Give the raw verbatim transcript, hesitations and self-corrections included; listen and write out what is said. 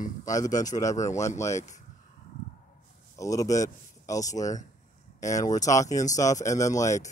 By the bench or whatever, and went like a little bit elsewhere, and we're talking and stuff, and then like